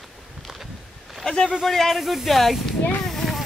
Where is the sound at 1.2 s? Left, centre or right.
Centre.